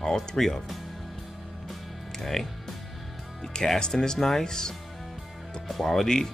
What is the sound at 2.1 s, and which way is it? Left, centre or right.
Speech, centre.